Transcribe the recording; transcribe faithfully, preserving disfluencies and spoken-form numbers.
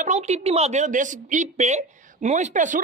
Para um tipo de madeira desse I P, numa espessura.